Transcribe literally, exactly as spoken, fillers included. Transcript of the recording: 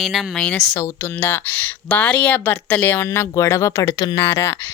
Minus అవుతుందా? భార్యాభర్తలు ఏమన్నా గొడవ పడుతున్నారా?